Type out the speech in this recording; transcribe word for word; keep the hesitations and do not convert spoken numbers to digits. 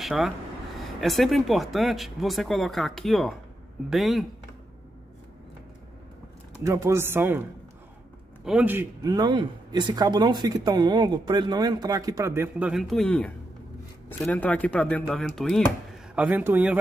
É sempre importante você colocar aqui, ó, bem de uma posição onde não esse cabo não fique tão longo para ele não entrar aqui para dentro da ventoinha. Se ele entrar aqui para dentro da ventoinha, a ventoinha vai